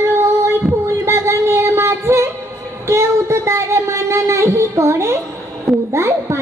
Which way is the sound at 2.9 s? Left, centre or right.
Right.